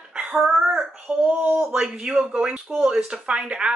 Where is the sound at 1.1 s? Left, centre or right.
Right.